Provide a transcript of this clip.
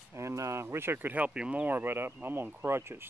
And wish I could help you more, but I'm on crutches.